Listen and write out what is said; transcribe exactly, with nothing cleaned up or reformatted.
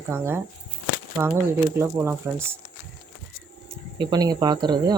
இருக்காங்க. வாங்க, வீடியோக்குள்ளே போகலாம் ஃப்ரெண்ட்ஸ். இப்போ நீங்கள் பார்க்குறது.